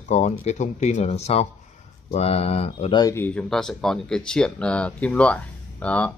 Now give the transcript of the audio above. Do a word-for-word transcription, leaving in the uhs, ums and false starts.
Có những cái thông tin ở đằng sau. Và ở đây thì chúng ta sẽ có những cái triện uh, kim loại. Đó.